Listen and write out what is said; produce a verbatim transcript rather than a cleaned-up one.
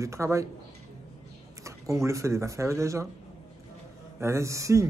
Du travail. Quand vous voulez faire des affaires avec des gens, il y a des signes.